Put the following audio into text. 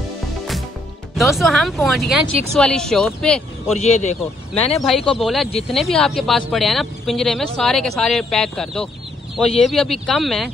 दोस्तों हम पहुंच गए हैं चिक्स वाली शॉप पे और ये देखो मैंने भाई को बोला जितने भी आपके पास पड़े हैं ना पिंजरे में सारे के सारे पैक कर दो, और ये भी अभी कम है।